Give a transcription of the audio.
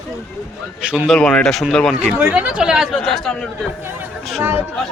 সুন্দরবন, এটা সুন্দরবন কিন্তু। সুন্দরবন।